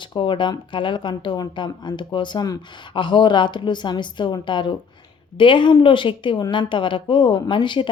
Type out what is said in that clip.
పంచుకోవడం కలలు కంటూ ఉంటాం. అందుకోసం అహోరాత్రులు శ్రమిస్తూ ఉంటారు. దేహంలో శక్తి ఉన్నంత వరకు మనిషి.